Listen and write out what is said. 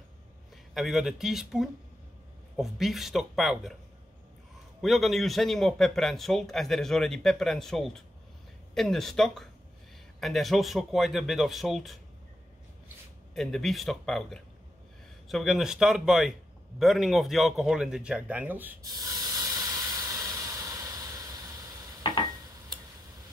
And we got a teaspoon of beef stock powder. We're not going to use any more pepper and salt, as there is already pepper and salt in the stock, and there's also quite a bit of salt in the beef stock powder. So we're going to start by burning off the alcohol in the Jack Daniels.